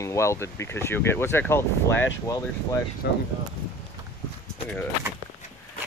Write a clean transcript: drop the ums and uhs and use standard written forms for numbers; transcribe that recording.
Welded because you'll get, what's that called? Flash, welder's flash or something? Look at that.